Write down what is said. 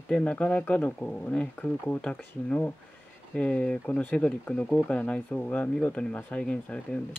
で、なかなかのこうね、空港タクシーの、このセドリックの豪華な内装が見事に再現されてるんです。